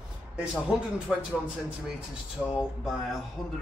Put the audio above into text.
It's 121 centimetres tall by 100.